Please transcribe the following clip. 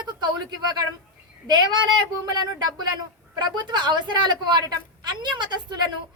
కౌలుకివ్వడం, దేవాలయ భూములను డబ్బులను ప్రభుత్వ అవసరాలకు వాడటం, అన్య మతస్థులను